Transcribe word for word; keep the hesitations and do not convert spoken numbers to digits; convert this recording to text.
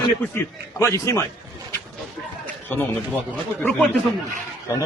Не пустіть. Вадик, знімай. Шановний, будь ласка, знаходьтесь. Проходьте за мною.